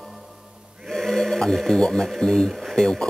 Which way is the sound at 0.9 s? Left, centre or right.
Centre.